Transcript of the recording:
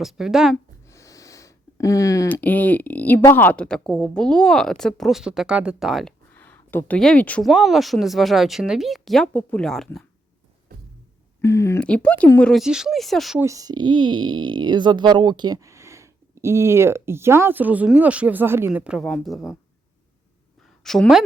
Розповідаю. І багато такого було, це просто така деталь. Тобто я відчувала, що, незважаючи на вік, я популярна. І потім ми розійшлися щось і за 2 роки. І я зрозуміла, що я взагалі не приваблива. Що в мене